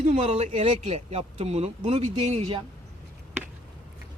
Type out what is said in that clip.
Numaralı elekle yaptım bunu. Bunu bir deneyeceğim.